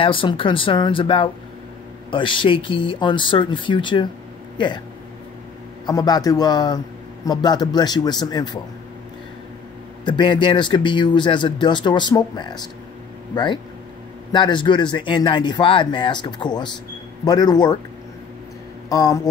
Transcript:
Have some concerns about a shaky, uncertain future? Yeah. I'm about to bless you with some info. The bandanas could be used as a dust or a smoke mask, right? Not as good as the N95 mask, of course, but it'll work.